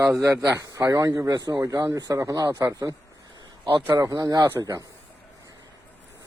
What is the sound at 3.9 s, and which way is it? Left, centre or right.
Speech, right.